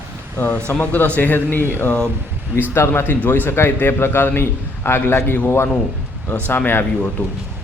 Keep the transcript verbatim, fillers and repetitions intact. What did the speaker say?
સમગ્ર શહેરની વિસ્તારમાંથી જોઈ શકાય તે પ્રકારની આગ લાગી હોવાનું સામે આવ્યું હતું.